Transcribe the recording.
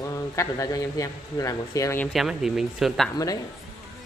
cắt được ra cho anh em xem, như làm một xe cho anh em xem ấy, thì mình sơn tạm ở đấy.